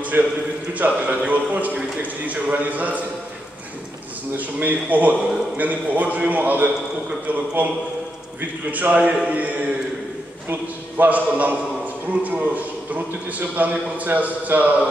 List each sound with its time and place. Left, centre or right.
0.1 s a man's voice: right
0.7 s a man's voice: right
4.4 s a man's voice: right